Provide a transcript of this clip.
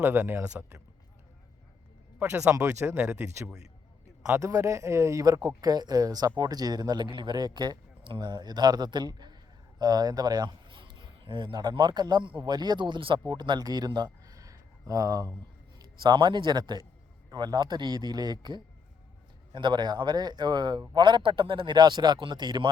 തന്നെയാണ് സത്യം. പക്ഷേ സംഭവിച്ചത് നേരെ തിരിച്ചു പോയി. അതുവരെ ഇവർക്കൊക്കെ സപ്പോർട്ട് ചെയ്തിരുന്ന, അല്ലെങ്കിൽ ഇവരെയൊക്കെ യഥാർത്ഥത്തിൽ എന്താ പറയുക, നടന്മാർക്കെല്ലാം വലിയ തോതിൽ സപ്പോർട്ട് നൽകിയിരുന്ന സാമാന്യ ജനത്തെ വല്ലാത്ത രീതിയിലേക്ക്, എന്താ പറയുക, അവരെ വളരെ പെട്ടെന്ന് തന്നെ നിരാശരാക്കുന്ന തീരുമാനം.